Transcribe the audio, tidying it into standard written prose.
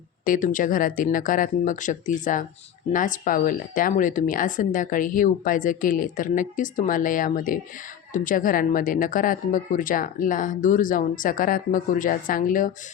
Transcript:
ते तुमच्या घरातील नकारात्मक शक्तीचा नाश पावेल. त्यामुळे तुम्ही आज संध्याकाळी हे उपाय जर केले तर नक्कीच तुम्हाला यामध्ये तुमच्या घरांमध्ये नकारात्मक ऊर्जाला दूर जाऊन सकारात्मक ऊर्जा, चांगलं.